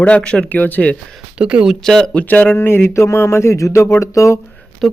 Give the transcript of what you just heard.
મૂળાક્ષર કયો છે? તો કે ઉચ્ચારણની રીતોમાં આમાંથી જુદો પડતો તો.